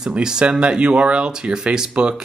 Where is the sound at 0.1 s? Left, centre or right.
Right.